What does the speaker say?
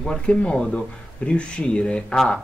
Qualche modo riuscire a